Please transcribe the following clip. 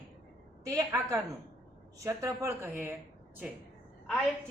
તે આકારનું ક્ષેત્રફળ કહે છે. આ એક.